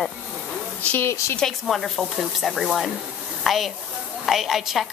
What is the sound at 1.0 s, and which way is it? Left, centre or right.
Speech, left.